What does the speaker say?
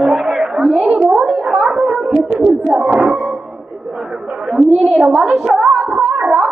ಏನಿದು ನೀನು ಮಾಡ್ತಾ ಇರೋ ಕೆಟ್ಟ ಕೆಲಸ? ನೀನೇನು ಮನುಷ್ಯನ ಅಥವಾ?